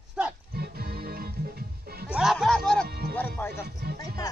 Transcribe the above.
Start. पळा पळा, जोरात जोरात पळायचं असतं.